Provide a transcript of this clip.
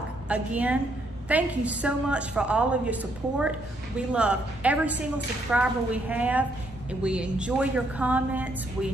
Again, thank you so much for all of your support. We love every single subscriber we have, and we enjoy your comments. We